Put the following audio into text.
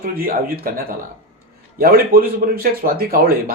रोजी आयोजित करण्यात आला. यावेळी पोलीस उपनिरीक्षक स्वाती कावळे.